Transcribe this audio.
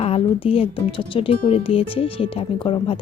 আলু দিয়ে একদম চচ্চড়ি করে দিয়েছে, সেটা আমি গরম ভাতের।